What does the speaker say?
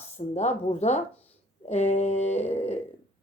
Aslında burada.